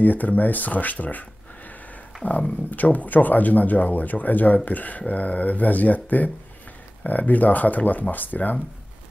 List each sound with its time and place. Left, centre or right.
0.0 s speech: left
2.2 s speech: left